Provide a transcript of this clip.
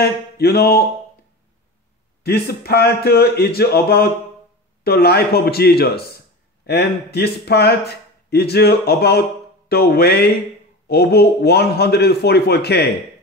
You know, this part is about the life of Jesus, and this part is about the way of 144K.